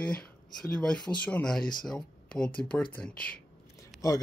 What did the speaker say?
Se ele vai funcionar, esse é o ponto importante. Ó,